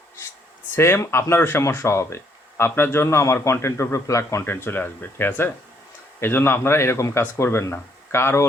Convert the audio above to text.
Same আপনারও সমস্যা হবে, আপনার জন্য আমার কন্টেন্টের উপরে ফ্ল্যাগ কন্টেন্ট চলে আসবে, ঠিক আছে? এই জন্য আপনারা এরকম কাজ করবেন না। কারো।